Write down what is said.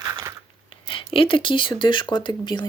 І такий сюди ж котик білий.